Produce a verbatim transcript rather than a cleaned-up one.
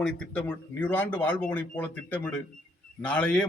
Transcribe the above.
திட்டமிடு, நூறாண்டு வாழ்பவனைப் போல திட்டமிடு. நாளையே.